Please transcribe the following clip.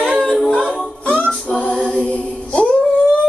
Twice. Ooh.